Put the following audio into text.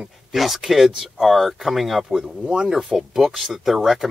These kids are coming up with wonderful books that they're recommending.